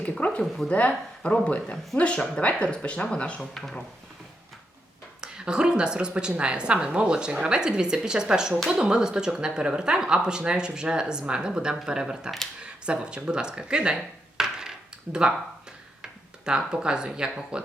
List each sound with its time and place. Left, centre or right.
0.0 s speech: left
3.5 s speech: centre
5.2 s a woman's voice: centre
12.6 s a sound: centre
16.5 s a woman's voice: centre